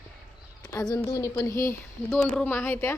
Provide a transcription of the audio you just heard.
अजून दोन्ही पण ही दोन रूम आहे त्या.